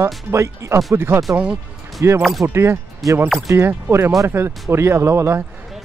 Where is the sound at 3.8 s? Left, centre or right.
Right.